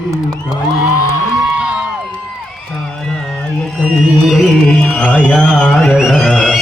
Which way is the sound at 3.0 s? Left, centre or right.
Centre.